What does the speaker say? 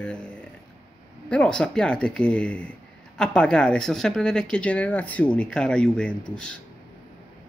Però sappiate che a pagare sono sempre le vecchie generazioni, cara Juventus.